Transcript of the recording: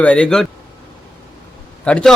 Very good. കടിച്ചോ.